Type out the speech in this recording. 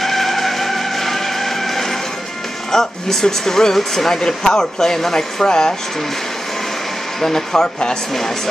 Oh, he switched the routes, and I did a power play, and then I crashed, and then the car passed me.